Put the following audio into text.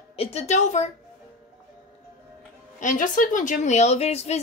It's a Dover. And just like when Jim Lee Elevators